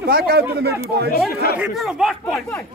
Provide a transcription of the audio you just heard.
Back out to the middle, boys. Keep running back, boys.